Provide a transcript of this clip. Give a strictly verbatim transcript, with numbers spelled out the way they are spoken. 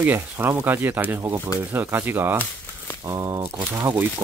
이게 소나무 가지에 달린 혹은 벌써 가지가 어, 고사하고 있고.